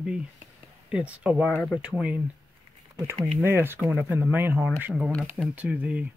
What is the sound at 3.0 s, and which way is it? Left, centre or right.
Speech, right.